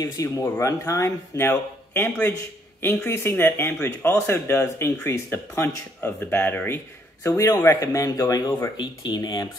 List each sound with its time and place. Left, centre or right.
0.0 s speech: left
3.1 s speech: left
7.7 s speech: left
8.7 s speech: left